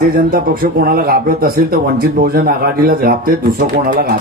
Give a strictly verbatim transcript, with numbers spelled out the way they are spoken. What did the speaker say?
भारतीय जनता पक्ष कोणाला घाबरत असेल तर वंचित बहुजन आघाडीलाच घाबरते, दुसरं कोणाला घाबरत.